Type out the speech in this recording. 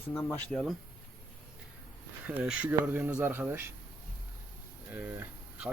Başlayalım. Şu gördüğünüz arkadaş.